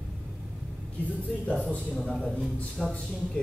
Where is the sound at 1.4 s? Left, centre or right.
Centre.